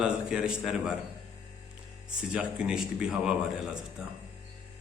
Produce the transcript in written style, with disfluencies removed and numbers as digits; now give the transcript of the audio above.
Elazığ yarışları var. Sıcak güneşli bir hava var Elazığ'da.